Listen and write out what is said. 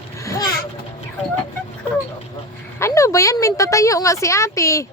Ano ba yan? May tatayo nga si ate.